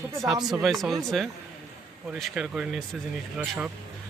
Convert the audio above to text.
সাফ সাফাই চলছে, পরিষ্কার করে নিচ্ছে জিনিসগুলো সব।